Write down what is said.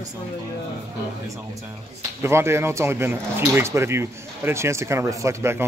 Something fun for his hometown. Davante, I know it's only been a few weeks, but have you had a chance to kind of reflect back on